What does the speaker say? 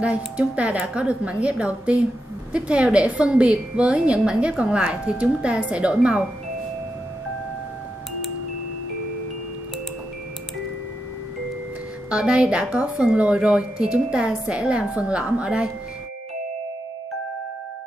Đây, chúng ta đã có được mảnh ghép đầu tiên. Tiếp theo, để phân biệt với những mảnh ghép còn lại thì chúng ta sẽ đổi màu. Ở đây đã có phần lồi rồi thì chúng ta sẽ làm phần lõm ở đây.